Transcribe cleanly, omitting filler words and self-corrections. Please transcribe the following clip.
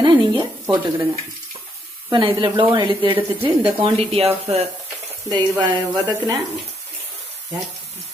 நீங்கள் போட்டுக்கிடுங்க. இப்போ நான் இதில் இவ்வளோ எடுத்துட்டு இந்த குவான்டிட்டி ஆஃப் இந்த இது வதக்குன.